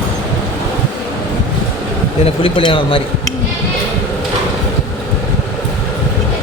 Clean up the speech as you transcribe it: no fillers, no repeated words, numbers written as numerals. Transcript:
இது குழிப்பணியாளர் மாதிரி.